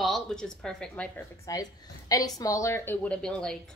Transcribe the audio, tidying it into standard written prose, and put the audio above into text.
Which is perfect, my perfect size. Any smaller, it would have been like